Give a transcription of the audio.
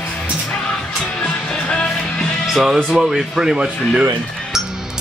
So this is what we've pretty much been doing.